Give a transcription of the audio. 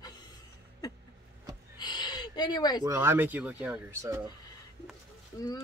Anyways. Well, I make you look younger, so.